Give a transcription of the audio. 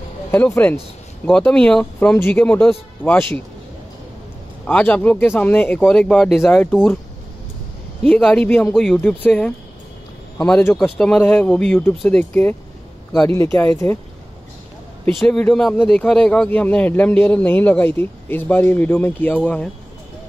Hello friends, Gautam here from GK Motors Vashi. आज आप लोग के सामने एक और एक बार डिज़ायर टूर। ये गाड़ी भी हमको यूट्यूब से है, हमारे जो कस्टमर है वो भी यूट्यूब से देख के गाड़ी लेके आए थे। पिछले वीडियो में आपने देखा रहेगा कि हमने हेडलैम्प DRL नहीं लगाई थी, इस बार ये वीडियो में किया हुआ है।